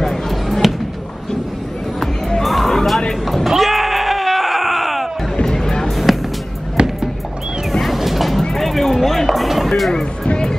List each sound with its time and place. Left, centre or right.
0.5 s a sound: centre
2.0 s music: centre
3.4 s music: centre
5.4 s music: left
5.9 s music: centre
6.8 s music: right
7.8 s vehicle: centre
8.4 s music: centre
9.8 s music: centre
10.2 s music: left